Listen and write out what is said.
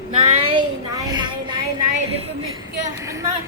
Nej, nej, nej, nej, nej, det är för mycket. มันมาก